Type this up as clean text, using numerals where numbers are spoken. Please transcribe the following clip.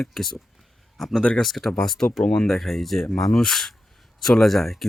কিছু। আপনাদের কাছে একটা বাস্তব প্রমাণ দেখাই যে মানুষ চলে যায়।